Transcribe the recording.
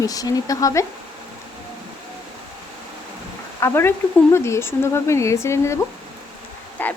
মিশিয়ে নিতে হবে। আবারও একটু কুমড়ো দিয়ে সুন্দরভাবে নেড়ে চেড়ে নেব।